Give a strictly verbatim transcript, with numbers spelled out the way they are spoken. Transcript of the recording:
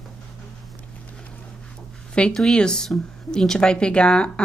Feito isso, a gente vai pegar